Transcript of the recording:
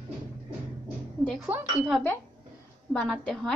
দেখুন কিভাবে বানাতে হয়।